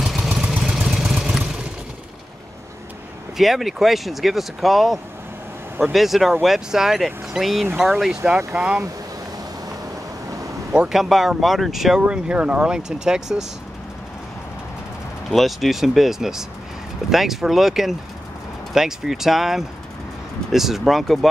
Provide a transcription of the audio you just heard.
If you have any questions, give us a call or visit our website at cleanharleys.com or come by our modern showroom here in Arlington, Texas. Let's do some business. But thanks for looking. Thanks for your time. This is Bronco Bob.